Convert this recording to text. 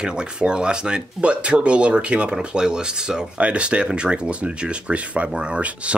At like 4 last night, but Turbo Lover came up on a playlist, so I had to stay up and drink and listen to Judas Priest for 5 more hours.